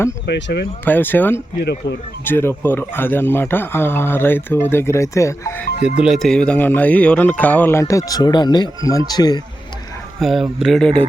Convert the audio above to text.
57 57 04. 04 అదే అనమాట. ఆ రైతు దగ్గర అయితే ఎద్దులు అయితే ఈ విధంగా ఉన్నాయి. ఎవరైనా కావాలంటే చూడండి, మంచి బ్రీడెడ్.